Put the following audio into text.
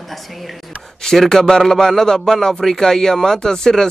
Shirka baarlamaanada Pan Afrika ayaa maanta si.